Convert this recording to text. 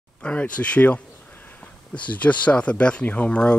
All right, Susheel, this is just south of Bethany Home Road.